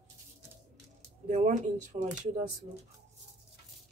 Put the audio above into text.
Then 1 inch for my shoulder slope.